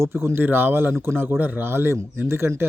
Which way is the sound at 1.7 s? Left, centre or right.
Right.